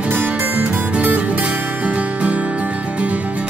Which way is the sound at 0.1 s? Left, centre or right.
Right.